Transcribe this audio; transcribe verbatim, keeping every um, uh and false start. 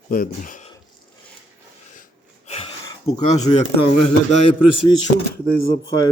Видно. Покажу, як там виглядає, присвічу, десь запхаю.